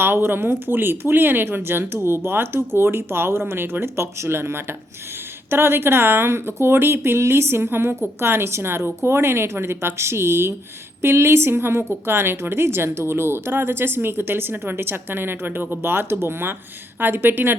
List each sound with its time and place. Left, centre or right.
0.0 s a woman's voice: right